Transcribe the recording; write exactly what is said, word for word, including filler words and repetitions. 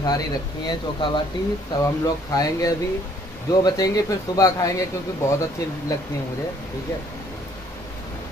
सारी रखी है चोखा बाटी, सब हम लोग खाएंगे अभी। जो बचेंगे फिर सुबह खाएंगे क्योंकि बहुत अच्छी लगती है मुझे, ठीक है।